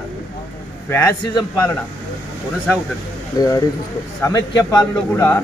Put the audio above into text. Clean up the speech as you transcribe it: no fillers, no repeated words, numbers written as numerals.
Fascism పాలన కొనసాగుతుంది. సమైక్య పాలనలో కూడా.